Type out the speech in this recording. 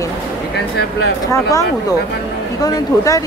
자광우도. 이거는 도다리.